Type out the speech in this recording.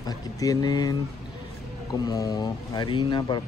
Aquí tienen como harina para